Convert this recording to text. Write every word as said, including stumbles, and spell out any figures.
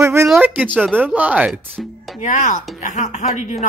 We, we like each other a lot. Yeah, how, how did you not?